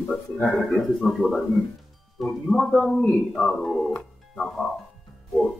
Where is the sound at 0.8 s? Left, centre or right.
Centre.